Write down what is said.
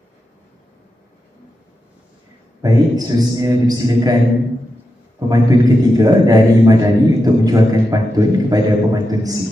Baik, seterusnya dipersilakan pemantun ketiga dari Madani untuk menjualkan pantun kepada pemantun.